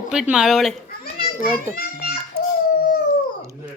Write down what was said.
ಉಪ್ಪಿಟ್ಟು ಮಾಡೋಳೆ ಇವತ್ತು.